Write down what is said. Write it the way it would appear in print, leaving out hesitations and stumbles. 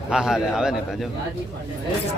હા હા, આવે ને ભાજો.